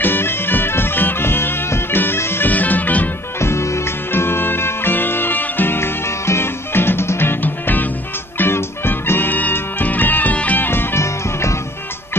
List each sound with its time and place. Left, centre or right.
0.0 s music: left
2.5 s music: left
3.3 s music: left